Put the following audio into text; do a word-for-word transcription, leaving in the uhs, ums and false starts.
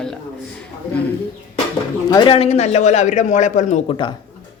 അവരാണെങ്കിൽ നല്ലപോലെ അവരുടെ മോളെ പോലെ നോക്കൂട്ടോ.